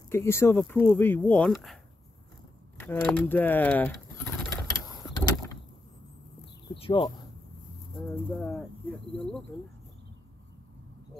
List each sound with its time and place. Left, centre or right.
0.1 s speech: centre
2.8 s speech: centre
6.7 s speech: centre
8.0 s speech: centre